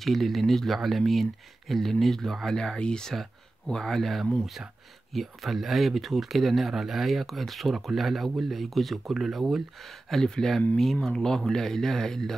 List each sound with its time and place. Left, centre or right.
0.0 s speech: centre
9.5 s speech: centre